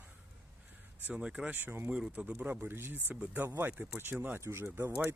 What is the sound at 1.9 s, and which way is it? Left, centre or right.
Speech, centre.